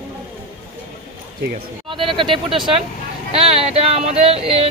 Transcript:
ঠিক আছে। আমাদের একটা ডেপুটেশন, হ্যাঁ, এটা আমাদের।